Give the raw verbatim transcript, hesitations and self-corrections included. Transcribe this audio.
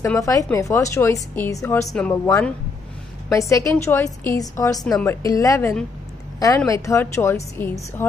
Number five, my first choice is horse number one. My second choice is horse number eleven and my third choice is horse.